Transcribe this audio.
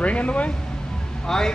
Ring in the way? I